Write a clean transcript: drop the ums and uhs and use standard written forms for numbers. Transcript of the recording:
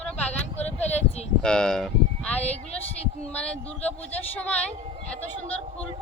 আমরা বাগান করে ফেলেছি। হ্যাঁ। আর এগুলো শীত মানে দুর্গা পূজার সময় এত সুন্দর ফুল।